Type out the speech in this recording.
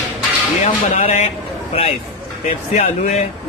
ये हम बना रहे हैं फ्राइज, पेप्सी आलू है।